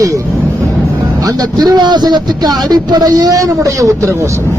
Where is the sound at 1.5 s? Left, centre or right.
Right.